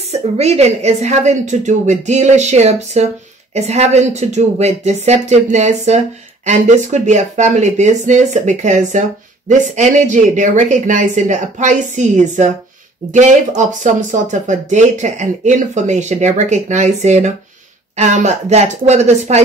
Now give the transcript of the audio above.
This reading is having to do with dealerships, is having to do with deceptiveness, and this could be a family business because this energy, they're recognizing that a Pisces gave up some sort of a data and information. They're recognizing that whoever this Pisces